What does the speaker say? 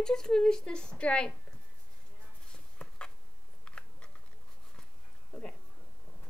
I just finished this stripe. Okay.